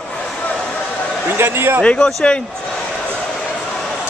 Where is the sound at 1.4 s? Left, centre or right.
Right.